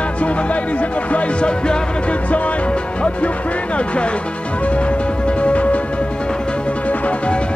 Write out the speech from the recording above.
Out to all the ladies in the place. Hope you're having a good time. Hope you're feeling okay.